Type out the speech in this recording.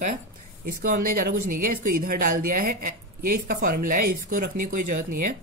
इसको हमने ज़्यादा कुछ नहीं किया, इसको इधर डाल दिया है। ये इसका फॉर्मूला है, इसको रखने की कोई जरूरत नहीं है।